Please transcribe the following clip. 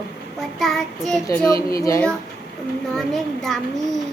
ওটা হচ্ছে বোতলটা নিয়ে নিয়ে যায়। চোখগুলো অনেক দামি।